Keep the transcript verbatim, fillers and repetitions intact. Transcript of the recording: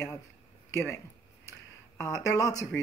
Of giving. Uh, there are lots of reasons.